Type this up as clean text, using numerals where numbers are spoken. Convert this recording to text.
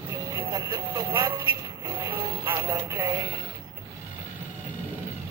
Calypso Party, holiday.